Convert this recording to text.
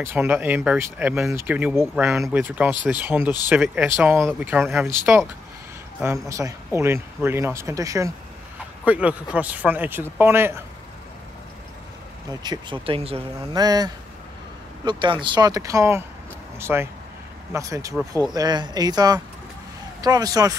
Honda in Bury St Edmunds, giving you a walk round with regards to this Honda Civic SR that we currently have in stock. I say all in really nice condition. Quick look across the front edge of the bonnet. No chips or dings on there. Look down the side of the car. I say nothing to report there either. Driver's side.